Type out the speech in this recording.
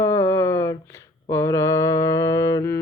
পরাণ।